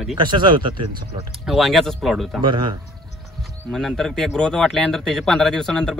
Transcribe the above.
कशाचा होता त्यांचा प्लॉट? वांग्याचाच प्लॉट होता. बरं, हा. मग नंतर ते ग्रोथ वाटल्यानंतर त्याचे 15 दिवसानंतर.